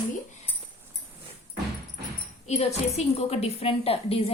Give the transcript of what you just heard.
ఇది వచ్చేసి ఇంకొక డిఫరెంట్ డిజైన్.